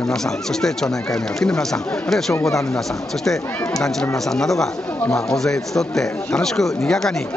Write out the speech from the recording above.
皆さん、そして町内会の役員の皆さん、あるいは消防団の皆さん、そして団地の皆さんなどが今大勢集って楽しく賑やかに。